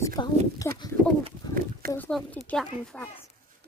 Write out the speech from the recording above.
Oh, there's loads of gas.